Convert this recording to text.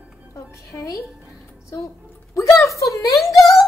Okay, so we got a flamingo?